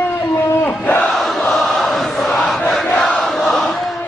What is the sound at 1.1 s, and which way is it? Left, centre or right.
Chant, centre.